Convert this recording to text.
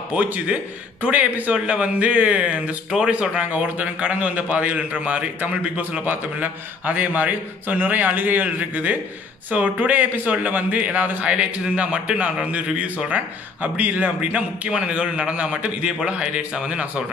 போச்சுது. டுடே எபிசோடில் வந்து இந்த ஸ்டோரி சொல்கிறாங்க, ஒருத்தரும் கடந்து வந்த பாதைகள்ன்ற மாதிரி தமிழ் பிக் பாஸில் பார்த்தோம்ல அதே மாதிரி. ஸோ நிறைய அழுகைகள் இருக்குது. ஸோ டுடே எபிசோடில் வந்து ஏதாவது ஹைலைட் இருந்தால் மட்டும் நான் வந்து ரிவ்யூ சொல்கிறேன். அப்படி இல்லை அப்படின்னா முக்கியமான நிகழ்வு நடந்தால் மட்டும் இதே போல் ஹைலைட்ஸாக வந்து நான் சொல்கிறேன்.